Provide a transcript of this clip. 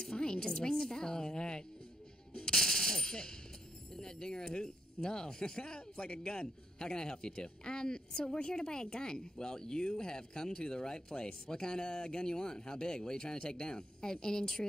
Fine, just ring the bell. Fine, all right. Oh, shit. Isn't that dinger a hoot? No. It's like a gun. How can I help you two? So we're here to buy a gun. Well, you have come to the right place. What kind of gun you want? How big? What are you trying to take down? An intruder.